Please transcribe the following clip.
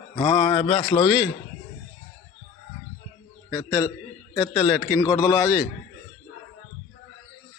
ହଁ, ଏବେ ଆସିଲ କି? ଏତେ ଏତେ ଲେଟ୍ କିନ୍ କରିଦେଲ ଆଜି?